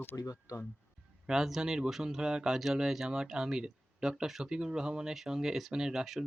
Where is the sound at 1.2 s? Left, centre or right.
Centre.